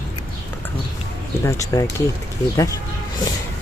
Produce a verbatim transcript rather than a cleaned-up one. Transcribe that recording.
Bakalım. İlaç belki etki eder.